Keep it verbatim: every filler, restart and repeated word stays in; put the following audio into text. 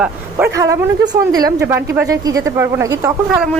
পরে খালামণিকে ফোন দিলাম যে বান্টি বাজার কি যেতে পারবো নাকি, তখন খালামণি।